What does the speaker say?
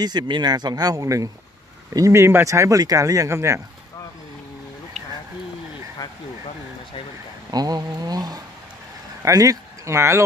20 มีนา 2561มีมาใช้บริการหรือยังครับเนี่ย ก็มีลูกค้าที่พักอยู่ก็มีมาใช้บริการ อ๋อ อันนี้หมาล